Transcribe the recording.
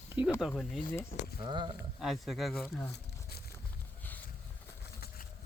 কি কথা কইন এই যে। হ্যাঁ। আচ্ছা কাকু। হ্যাঁ।